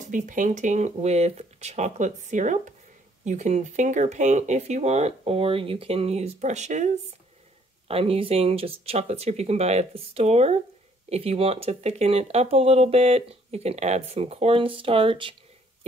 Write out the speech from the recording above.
To be painting with chocolate syrup. You can finger paint if you want, or you can use brushes. I'm using just chocolate syrup you can buy at the store. If you want to thicken it up a little bit, you can add some cornstarch.